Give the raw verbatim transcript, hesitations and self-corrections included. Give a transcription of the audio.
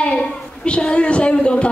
Bisha adiga saayiri doontaa.